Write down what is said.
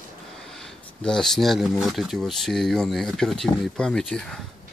Да, сняли мы вот эти вот все ионы оперативной памяти.